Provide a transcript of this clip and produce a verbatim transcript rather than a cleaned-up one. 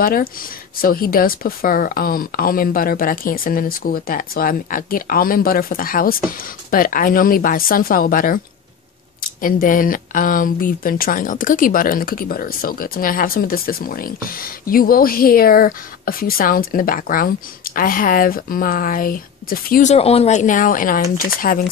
Butter. So he does prefer um, almond butter, but I can't send him to school with that. So I, I get almond butter for the house, but I normally buy sunflower butter. And then um, we've been trying out the cookie butter, and the cookie butter is so good. So I'm gonna have some of this this morning. You will hear a few sounds in the background. I have my diffuser on right now, and I'm just having